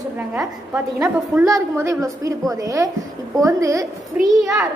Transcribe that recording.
சொல்கிறாங்க. பார்த்தீங்கன்னா இப்போ ஃபுல்லாக இருக்கும்போதே இவ்வளோ ஸ்பீடு போகுது. இப்போ வந்து ஃப்ரீயாக.